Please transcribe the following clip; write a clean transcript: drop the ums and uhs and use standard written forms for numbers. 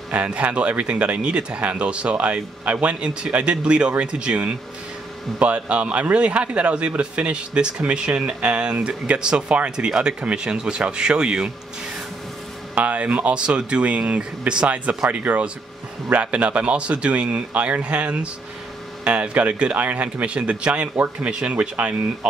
And handle everything that I needed to handle. So I did bleed over into June, but I'm really happy that I was able to finish this commission and get so far into the other commissions, which I'll show you. I'm also doing, besides the Party Girls wrapping up, I'm also doing Iron Hands. I've got a good Iron Hand commission, the Giant Orc commission, which I'm